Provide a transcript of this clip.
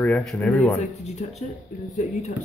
Reaction, everyone. Like, did you touch it? You touched.